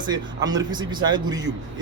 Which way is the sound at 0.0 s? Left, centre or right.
Centre.